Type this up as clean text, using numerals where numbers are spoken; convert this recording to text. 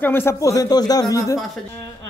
A mãe se aposenta hoje da vida.